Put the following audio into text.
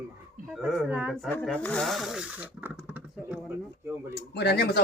เออ ก็ตัดจับขา มื้อนั้นยังบ่